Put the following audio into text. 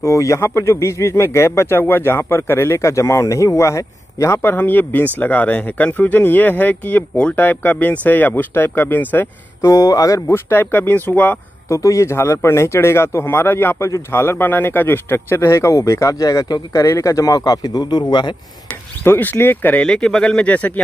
तो यहाँ पर जो बीच बीच में गैप बचा हुआ है, जहाँ पर करेले का जमाव नहीं हुआ है, यहाँ पर हम ये बीन्स लगा रहे हैं। कन्फ्यूजन ये है कि ये पोल टाइप का बीन्स है या बुश टाइप का बीन्स है। तो अगर बुश टाइप का बीन्स हुआ तो ये झालर पर नहीं चढ़ेगा, तो हमारा यहाँ पर जो झालर बनाने का जो स्ट्रक्चर रहेगा वो बेकार जाएगा, क्योंकि करेले का जमाव काफ़ी दूर दूर हुआ है। तो इसलिए करेले के बगल में जैसे कि